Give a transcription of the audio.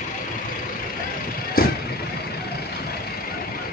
(no speech)